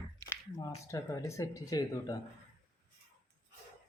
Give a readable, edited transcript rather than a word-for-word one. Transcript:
Master coil set ചെയ്തു കേട്ടോ.